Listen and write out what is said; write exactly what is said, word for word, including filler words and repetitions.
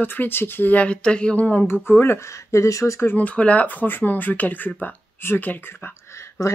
Twitch et qui atterriront en book haul. Il y a des choses que je montre là, franchement, je calcule pas. Je calcule pas.